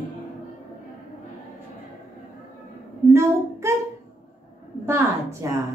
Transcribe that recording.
Naukar ಬಾಜಾ.